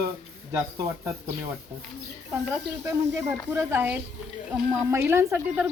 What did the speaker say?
जास्त वाटतात, कमी वाटतात? 1500 रुपये म्हणजे भरपूरच आहेत महिलांसाठी तर.